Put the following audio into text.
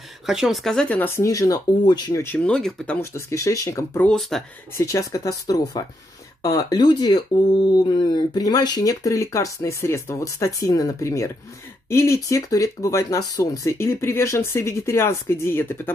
Хочу вам сказать, она снижена очень-очень многих, потому что с кишечником просто сейчас катастрофа. Люди, принимающие некоторые лекарственные средства, вот статины, например, или те, кто редко бывает на солнце, или приверженцы вегетарианской диеты, потому